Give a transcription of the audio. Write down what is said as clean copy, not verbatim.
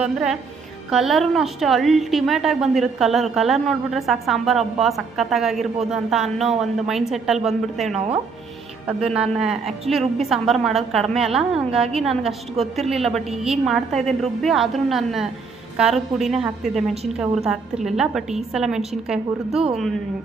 ಅಂದರೆ ಕಲರೂ ಅಷ್ಟೇ ಅಲ್ಟಿಮೇಟಾಗಿ ಬಂದಿರುತ್ತೆ. ಕಲರ್ ನೋಡಿಬಿಟ್ರೆ ಸಾಕು, ಸಾಂಬಾರು ಹಬ್ಬ ಸಖತ್ತಾಗಿರ್ಬೋದು ಅಂತ ಅನ್ನೋ ಒಂದು ಮೈಂಡ್ಸೆಟ್ಟಲ್ಲಿ ಬಂದುಬಿಡ್ತೇವೆ ನಾವು. ಅದು ನಾನು ಆ್ಯಕ್ಚುಲಿ ರುಬ್ಬಿ ಸಾಂಬಾರು ಮಾಡೋದು ಕಡಿಮೆ ಅಲ್ಲ, ಹಾಗಾಗಿ ನನಗೆ ಅಷ್ಟು ಗೊತ್ತಿರಲಿಲ್ಲ. ಬಟ್ ಈಗೀಗ ಮಾಡ್ತಾಯಿದ್ದೇನೆ ರುಬ್ಬಿ. ಆದರೂ ನಾನು ಖಾರದ ಪುಡಿನೇ ಹಾಕ್ತಿದ್ದೆ, ಮೆಣಸಿನ್ಕಾಯಿ ಹುರಿದು ಹಾಕ್ತಿರ್ಲಿಲ್ಲ. ಬಟ್ ಈ ಸಲ ಮೆಣಸಿನ್ಕಾಯಿ ಹುರಿದು.